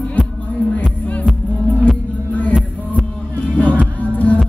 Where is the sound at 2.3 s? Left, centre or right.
Left.